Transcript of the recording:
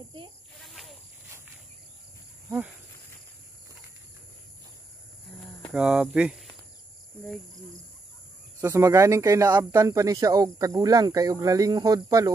Ah. Grabe. Lagi. So sumaganing kay naabtan pa ni siya og kagulang kay og nalinghod pa.